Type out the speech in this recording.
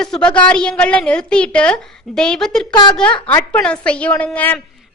சுபகாரியங்கள்ல நிறுத்திட்டு தெய்வத்திற்காக அர்ப்பணம் செய்யணுங்க.